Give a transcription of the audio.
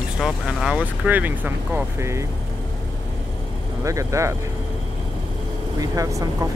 Stop, and I was craving some coffee. And look at that. We have some coffee.